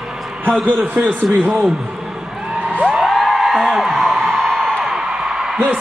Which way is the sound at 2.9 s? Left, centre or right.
Centre.